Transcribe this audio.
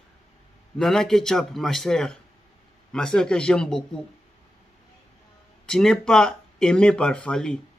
Nana Ketchup, ma sœur que j'aime beaucoup, tu n'es pas aimée par Fally.